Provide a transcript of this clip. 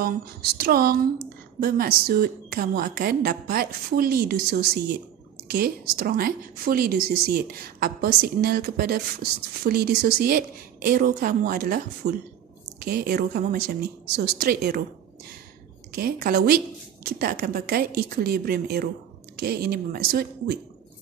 Strong bermaksud kamu akan dapat fully dissociate. Okay, strong eh, fully dissociate. Apa signal kepada fully dissociate? Arrow kamu adalah full. Okay, arrow kamu macam ni. So, straight arrow. Okay, kalau weak, kita akan pakai equilibrium arrow. Okay, ini bermaksud weak.